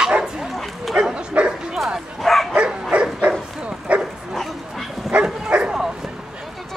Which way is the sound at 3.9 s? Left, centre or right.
Right.